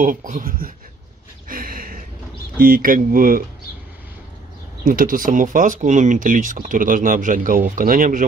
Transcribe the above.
Головку. И как бы вот эту саму фаску, ну, металлическую, которая должна обжать головку, она не обжимает.